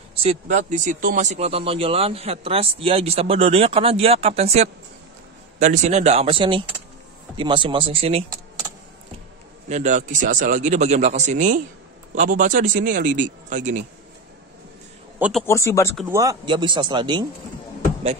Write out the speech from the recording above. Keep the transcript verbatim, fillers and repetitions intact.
Seat belt di situ masih kelihatan tonjolan, headrest dia adjustable dua-duanya karena dia captain seat. Dan di sini ada armrestnya nih di masing-masing sini. Ini ada kisi A C lagi di bagian belakang sini. Lampu baca di sini L E D kayak gini. Untuk kursi baris kedua dia bisa sliding baik.